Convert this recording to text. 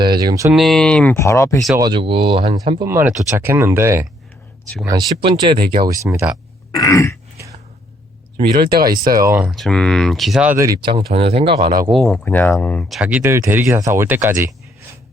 네, 지금 손님 바로 앞에 있어가지고 한 3분 만에 도착했는데 지금 한 10분째 대기하고 있습니다. 좀 이럴 때가 있어요. 좀 기사들 입장 전혀 생각 안 하고 그냥 자기들 대리기사 다 올 때까지.